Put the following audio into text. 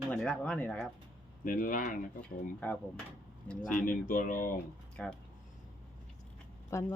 เหมือนนี่ละประมาณนี้แหละครับ เน้นล่างนะครับผม ครับผมเน้นล่าง 41ตัวรอง ครับ ฝัน